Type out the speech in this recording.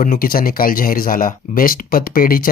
निवडणुकीचा निकाल जाहीर झाला. बेस्ट पतपेढीच्या.